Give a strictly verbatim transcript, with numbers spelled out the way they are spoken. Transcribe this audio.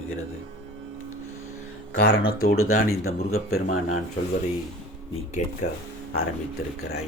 காரணத்தோடு தான் இந்த முருகப்பெருமான் நான் சொல்வதை நீ கேட்க ஆரம்பித்திருக்கிறாய்.